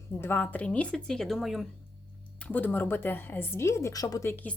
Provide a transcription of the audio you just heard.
2-3 місяці, я думаю, будемо робити звіт. Якщо буде якісь